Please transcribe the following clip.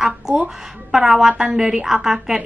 Aku perawatan dari Alkacare